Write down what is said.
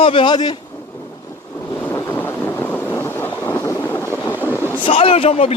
Abi hadi. Salih hocamla.